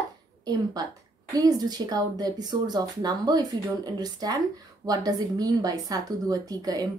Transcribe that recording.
Empat. Please do check out the episodes of number if you don't understand what does it mean by satu, dua, tiga,